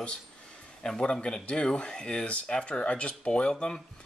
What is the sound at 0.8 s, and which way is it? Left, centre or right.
Speech, centre.